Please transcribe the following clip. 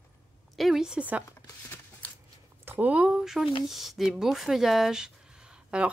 Et oui, c'est ça. Trop joli. Des beaux feuillages. Alors,